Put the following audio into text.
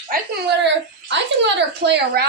I can let her play around.